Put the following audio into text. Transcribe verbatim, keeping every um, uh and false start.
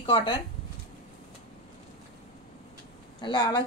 Cotton நல்லா அழகு.